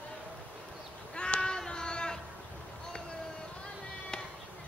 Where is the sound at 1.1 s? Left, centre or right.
Centre.